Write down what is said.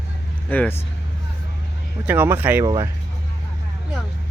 เออ จั่งเอามาไขบ่วะ หยัง